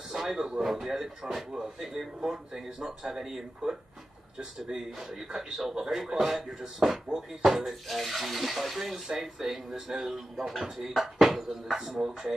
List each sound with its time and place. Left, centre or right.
0.1 s speech: centre
5.3 s speech: centre
7.6 s speech: centre
11.9 s speech: right